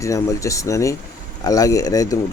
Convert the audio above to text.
అమలు చేస్తుందని, అలాగే రైతు.